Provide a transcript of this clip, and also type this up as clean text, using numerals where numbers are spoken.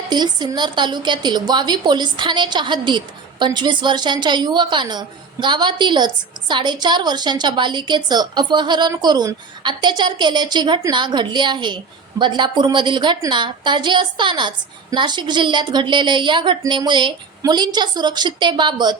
सिन्नर तालुक्यातील वावी पोलीस ठाण्याच्या हद्दीत 25 वर्षांच्या युवकानं गावातीलच 4.5 वर्षांच्या बालिकेचं अपहरण करून अत्याचार केल्याची घटना घडली आहे. बदलापूरमधील घटना ताजी असतानाच नाशिक जिल्ह्यात घडलेल्या या घटनेमुळे मुलींच्या सुरक्षिततेबाबत.